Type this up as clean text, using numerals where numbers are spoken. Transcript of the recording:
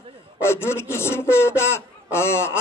जुन किसिमको एउटा।